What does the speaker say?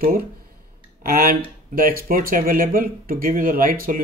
Store and the experts available to give you the right solution.